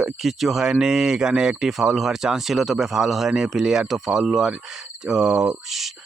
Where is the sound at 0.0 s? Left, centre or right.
Centre.